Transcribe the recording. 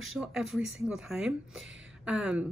Every single time.